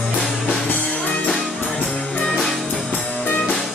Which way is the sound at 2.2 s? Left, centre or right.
Centre.